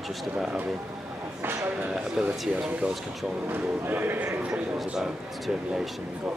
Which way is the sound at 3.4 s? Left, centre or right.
Right.